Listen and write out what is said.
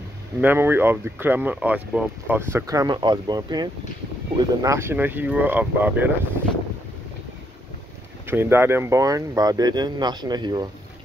Memory of the Clement Osborne, of Sir Clement Osborne Payne, who is a national hero of Barbados. Trinidadian born, Barbadian national hero.